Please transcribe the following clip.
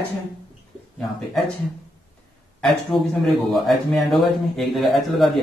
है, यहाँ पे H है, H2O किसमें ब्रेक होगा, H में एंड OH में, एक जगह H लगा दिया।